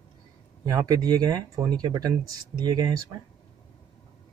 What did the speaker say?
यहाँ पे दिए गए हैं, फोनी के बटन दिए गए हैं इसमें।